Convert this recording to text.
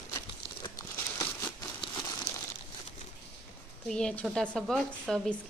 तो ये छोटा सा बॉक्स। अब इसके